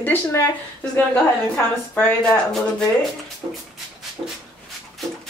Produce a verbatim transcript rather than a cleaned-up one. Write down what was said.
Conditioner. Just gonna go ahead and kind of spray that a little bit.